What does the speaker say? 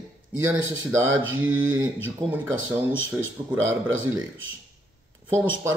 E a necessidade de comunicação nos fez procurar brasileiros. Fomos para